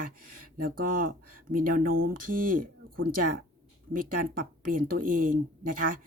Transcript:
แล้วก็มีแนวโน้มที่คุณจะมีการปรับเปลี่ยนตัวเองนะคะ